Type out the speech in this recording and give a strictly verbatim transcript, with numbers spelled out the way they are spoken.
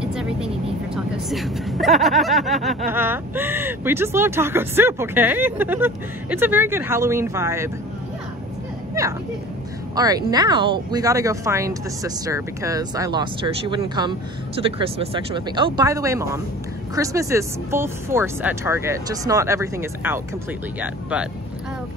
It's everything you need for taco soup. We just love taco soup, okay? It's a very good Halloween vibe. Yeah, it's good. Yeah. We do. All right, now we gotta go find the sister because I lost her. She wouldn't come to the Christmas section with me. Oh, by the way, Mom, Christmas is full force at Target. Just not everything is out completely yet, but Oh, okay.